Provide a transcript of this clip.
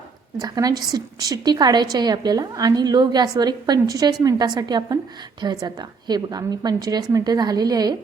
झाकणाची शिट्टी काढायची आहे आपल्याला आणि लो गॅसवर एक 45 मिनिटासाठी आपण ठेवायचं. आता हे बघा, मी 45 मिनटं झालेली आहे.